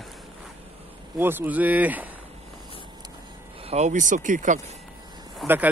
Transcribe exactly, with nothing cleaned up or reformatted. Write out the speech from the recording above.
Вот уже высокий как до.